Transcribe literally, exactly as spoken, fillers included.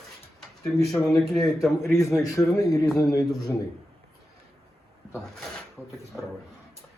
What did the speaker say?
Тим більше вони клеять там різної ширини і різної довжини. Так, от такі справи.